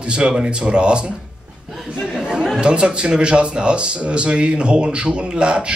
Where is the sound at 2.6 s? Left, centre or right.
Right.